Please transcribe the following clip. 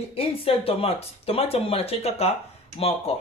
Une seule tomate, tomate ya mbuma natie kaka moko.